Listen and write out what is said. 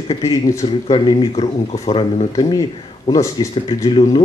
Передней цервикальной микроункофораминотомии у нас есть определенный